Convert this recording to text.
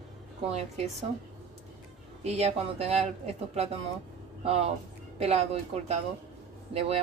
con el queso. Y ya cuando tenga estos plátanos pelados y cortados, le voy a